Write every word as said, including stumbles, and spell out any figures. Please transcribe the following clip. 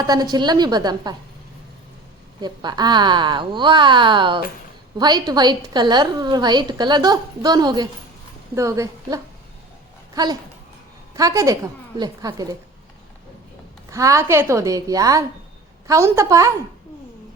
हाताने छिल्लं मी बदाम. पाय हे पा, आ wow, white white colour, white colour. दो दोन हो गए, दो हो गए. लो, खा ले, खा के देखो, ले खा के देख, खा के तो देख यार, खाऊन तर पाय.